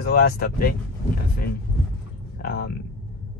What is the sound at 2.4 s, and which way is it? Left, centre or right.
Speech, left.